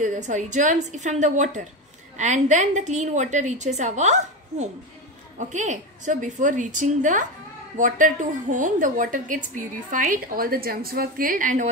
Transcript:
Germs from the water, and then the clean water reaches our home. Okay, so before reaching the water to home, the water gets purified, all the germs were killed and all.